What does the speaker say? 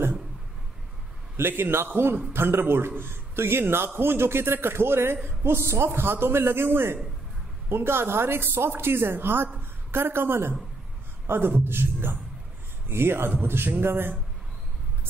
लेकिन नाखून थंडरबोल्ट। तो ये नाखून जो कि इतने कठोर हैं वो सॉफ्ट हाथों में लगे हुए हैं, उनका आधार एक सॉफ्ट चीज है, हाथ कर कमल। अद्भुत श्रृंगम, ये अद्भुत श्रृंगम है।